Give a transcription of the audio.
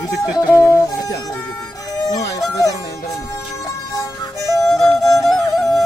আচ্ছা।